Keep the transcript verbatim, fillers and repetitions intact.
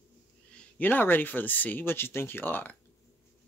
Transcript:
You're not ready for the sea, but you think you are.